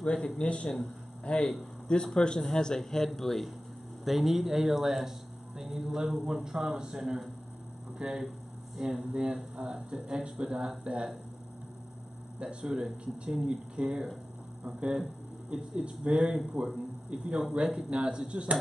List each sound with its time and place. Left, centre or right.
0.0 s a man's voice: left; by 9.0 s centre
9.1 s a man's voice: centre
12.4 s speech: right
15.5 s speech: right
17.8 s speech: centre